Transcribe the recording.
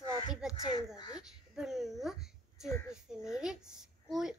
స్వాతి బచ్చన్ గారి ఇప్పుడు మేము చూపిస్తున్నది స్కూల్.